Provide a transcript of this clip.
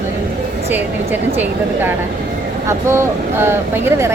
നിവിച്ചേട്ടൻ ചെയ്തത് കാണാൻ. അപ്പോൾ ഭയങ്കര.